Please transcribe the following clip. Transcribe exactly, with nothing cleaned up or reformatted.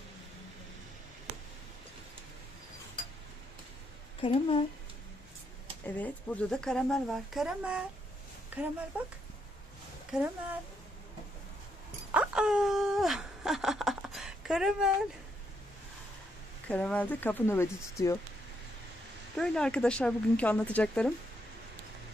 Karamel. Evet, burada da karamel var. Karamel. Karamel bak. Karamel. Aa! Karamel. Karamel de kapı nöbeti tutuyor. Böyle arkadaşlar bugünkü anlatacaklarım.